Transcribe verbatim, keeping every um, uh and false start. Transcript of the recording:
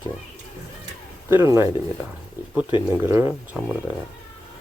이렇게 때려놔야 됩니다. 붙어 있는 거를 찬물에다가.